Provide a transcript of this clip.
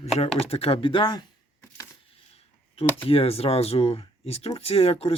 Вже ось така біда. Тут є зразу інструкція, як користуватися.